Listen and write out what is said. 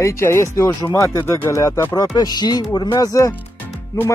Aici este o jumătate de găleată aproape și urmează numai.